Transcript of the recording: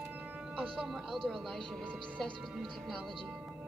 Our former elder Elijah was obsessed with new technology.